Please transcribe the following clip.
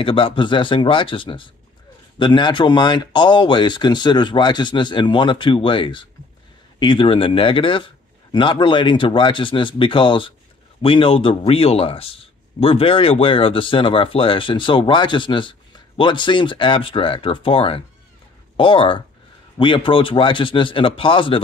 About possessing righteousness. The natural mind always considers righteousness in one of two ways, either in the negative, not relating to righteousness because we know the real us. We're very aware of the sin of our flesh, and so righteousness, well, it seems abstract or foreign. Or we approach righteousness in a positive